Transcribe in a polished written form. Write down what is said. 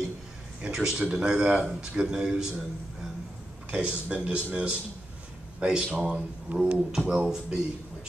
Interested to know that, and it's good news, and the case has been dismissed based on Rule 12B, which